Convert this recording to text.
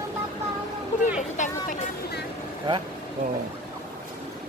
Aku duduk kita makan. Ha? Oh.